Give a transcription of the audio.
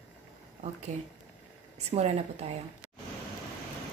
Okay. Simulan na po tayo.